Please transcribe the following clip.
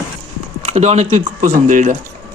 এটা অনেক খুব পছন্দের এটা।